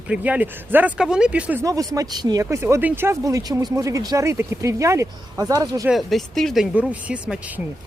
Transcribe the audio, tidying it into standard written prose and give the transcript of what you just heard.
Прив'ялі. Зараз кавуни пішли знову смачні. Якось один час були чомусь, може, від жари такі прив'ялі, а зараз уже десь тиждень беру всі смачні.